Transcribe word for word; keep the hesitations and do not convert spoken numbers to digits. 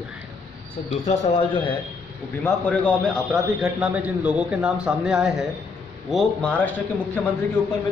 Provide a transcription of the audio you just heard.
Sir, दूसरा सवाल जो है वो भीमा कोरेगांव में आपराधिक घटना में जिन लोगों के नाम सामने आए हैं, वो महाराष्ट्र के मुख्यमंत्री के ऊपर में।